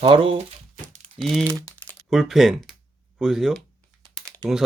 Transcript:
바로 이 볼펜 보이세요? 용사.